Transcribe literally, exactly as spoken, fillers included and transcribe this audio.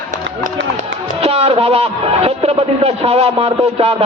चार धावा. छत्रपतीचा छावा मारतोय, चार.